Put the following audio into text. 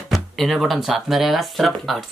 Inner button साथ में रहेगा, सिर्फ 800।